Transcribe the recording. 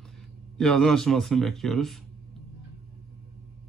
Cihazın açılmasını bekliyoruz.